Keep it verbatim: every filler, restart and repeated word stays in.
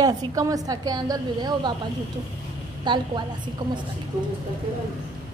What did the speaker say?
Así como está quedando el video va para YouTube. Tal cual, así como está. Así como está quedando.